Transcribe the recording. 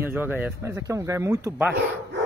De UHF, mas aqui é um lugar muito baixo.